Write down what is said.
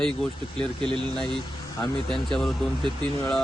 गोष्ट क्लिअर केलेली नाही. आम्ही त्यांच्याबरोबर 2 ते 3 वेळा.